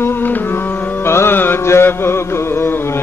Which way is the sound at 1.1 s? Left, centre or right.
Left.